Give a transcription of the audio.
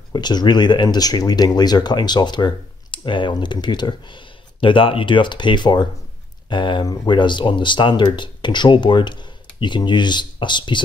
which is really the industry-leading laser cutting software on the computer. Now that you do have to pay for, whereas on the standard control board, you can use a piece